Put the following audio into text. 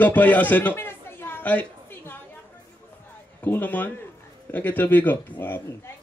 Up and you say no. I cool man. I get a big up. What happened?